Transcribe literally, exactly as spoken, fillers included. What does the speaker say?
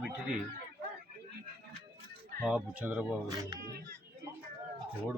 పెట్టింది బాబు చంద్రబాబు నాయుడు. రోడ్డు.